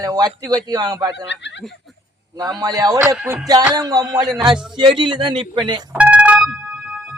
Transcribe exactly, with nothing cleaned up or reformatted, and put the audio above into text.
வத்தி கொத்தி வாங்க பார்த்துக்கலாம். உங்க அம்மால எவ்வளவு குச்சாலும் உங்க அம்மால நான் செடியில தான் நிப்பேனே.